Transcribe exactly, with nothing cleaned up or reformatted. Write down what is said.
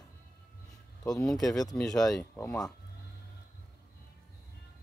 Todo mundo quer ver tu mijar aí. Vamos lá.